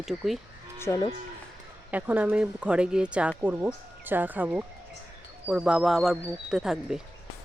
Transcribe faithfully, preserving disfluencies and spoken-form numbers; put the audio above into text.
এটুকুই। চলো এখন আমি ঘরে গিয়ে চা করব, চা খাবো। ওর বাবা আবার বকতে থাকবে।